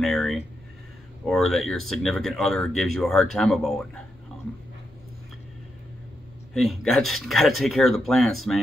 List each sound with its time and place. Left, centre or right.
0.0 s speech: centre
6.5 s speech: centre